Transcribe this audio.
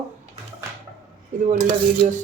ഇതുപോലുള്ള വീഡിയോസ്.